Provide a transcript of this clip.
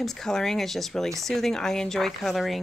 Coloring is just really soothing. I enjoy coloring.